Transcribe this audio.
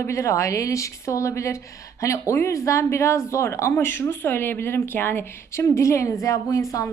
Olabilir, aile ilişkisi olabilir. Hani o yüzden biraz zor ama şunu söyleyebilirim ki yani şimdi dileğiniz ya bu insan.